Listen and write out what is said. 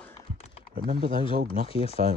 Remember those old Nokia phones?